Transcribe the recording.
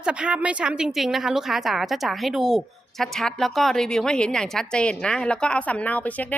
สภาพไม่ช้ำจริง ๆนะคะ ลูกค้าจ๋าจ้าจ๋าให้ดูชัดๆ แล้วก็รีวิวให้เห็นอย่างชัดเจนนะ แล้วก็เอาสำเนาไปเช็คได้